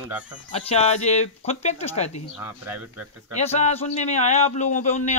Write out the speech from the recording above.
Doctor. अच्छा, ये खुद प्रैक्टिस करती हैं? हाँ, प्राइवेट प्रैक्टिस करते। ऐसा सुनने में आया आप लोगों पे उनने।